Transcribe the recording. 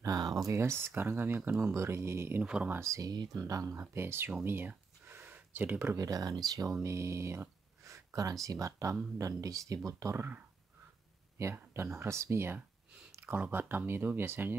Nah, oke guys, sekarang kami akan memberi informasi tentang HP Xiaomi ya. Jadi perbedaan Xiaomi garansi Batam dan distributor ya, dan resmi ya. Kalau Batam itu biasanya